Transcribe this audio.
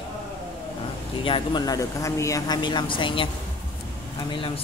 Đó, chiều dài của mình là được 25 cm nha, 25.